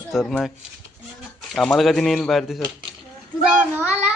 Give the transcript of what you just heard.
खतरनाक. आम्हाला कधी नेईल बाहेर दिसत. तुझा मला.